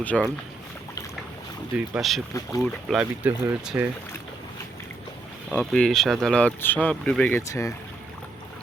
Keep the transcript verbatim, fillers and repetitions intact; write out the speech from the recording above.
জল, দুই পাশে পুকুর প্লাবিত হয়েছে, অফিস আদালত সব ডুবে গেছে।